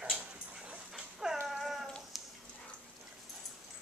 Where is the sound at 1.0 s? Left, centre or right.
Centre.